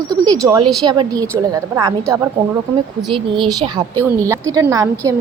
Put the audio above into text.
বলতে বলতে জল এসে আবার নিয়ে চলে গেল। তারপর আমি তো আবার কোনো রকমে খুঁজে নিয়ে এসে হাতেও নিলাম। এটার নাম কি আমি